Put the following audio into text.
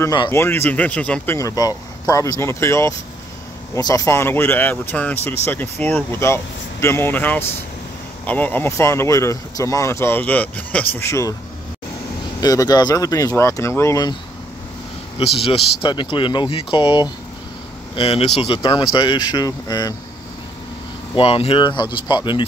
Or not, one of these inventions I'm thinking about probably is going to pay off once I find a way to add returns to the second floor without demoing the house. I'm gonna find a way to monetize that, that's for sure. Yeah, but guys, everything is rocking and rolling. This is just technically a no heat call, and this was a thermostat issue. And while I'm here, I just popped a new